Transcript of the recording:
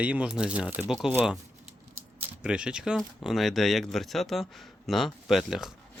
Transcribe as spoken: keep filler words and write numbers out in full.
Її можна зняти. Бокова кришечка, вона йде як дверцята на петлях.